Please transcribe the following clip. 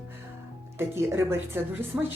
Такі реберця дуже смачні.